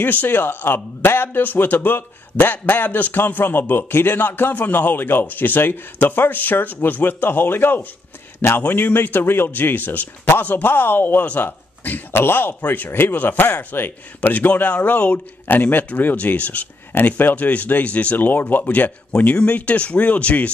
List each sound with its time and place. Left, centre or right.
0.0 s speech: left
19.1 s speech: left